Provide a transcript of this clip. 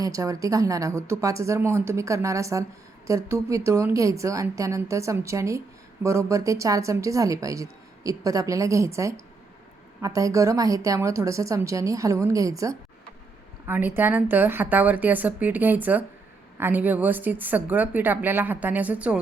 ह्याच्यावरती घालणार आहोत. तुपाचं जर मोहन तुम्ही करणार असाल तर तूप वितळून घ्यायचं आणि त्यानंतर चमच्याने बरोबर ते 4 चमचे झाले पाहिजेत इतपत आपल्याला घ्यायचं आहे. आता हे गरम आहे त्यामुळे थोडंसं चमच्याने हलवून घ्यायचं आणि त्यानंतर हातावरती असं पीठ घ्यायचं आणि व्यवस्थित सगळं पीठ आपल्याला हाताने असं चोळून.